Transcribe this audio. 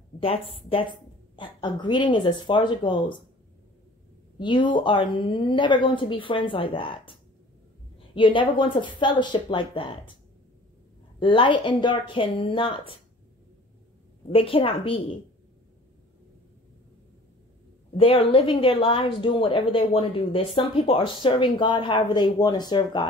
That's a greeting is as far as it goes. You are never going to be friends like that. You're never going to fellowship like that. Light and dark cannot be. They are living their lives doing whatever they want to do. There's some people are serving God however they want to serve God.